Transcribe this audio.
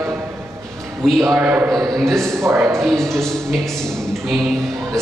We are, in this part, he is just mixing between the